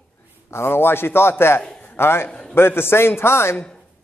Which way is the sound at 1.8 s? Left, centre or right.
Left.